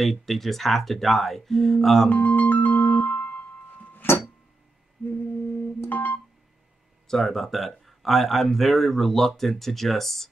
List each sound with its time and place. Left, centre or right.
0.0 s speech: centre
2.0 s music: left
3.3 s music: left
3.9 s music: left
5.4 s music: left
7.1 s speech: centre